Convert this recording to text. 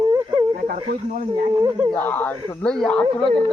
ನಾ ಕರ್ಕೊಯ್ತು ನೋಡಿ. ಯಾಕೆ? ಯಾಕೆ?